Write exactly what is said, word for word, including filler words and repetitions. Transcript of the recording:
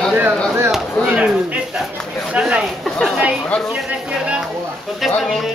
Mira, contesta. Sal de ahí, sal de ahí, izquierda, izquierda. Contesta bien.